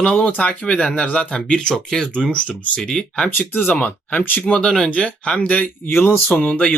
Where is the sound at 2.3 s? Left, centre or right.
Left.